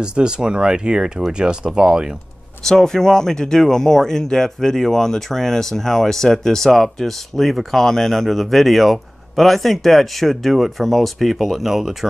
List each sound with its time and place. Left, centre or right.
0.0 s speech: centre
2.6 s speech: centre